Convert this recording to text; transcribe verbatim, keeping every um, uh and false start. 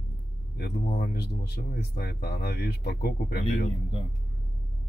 Я думал, она между машинами станет, а она, видишь, парковку прям берет. Линиям, да.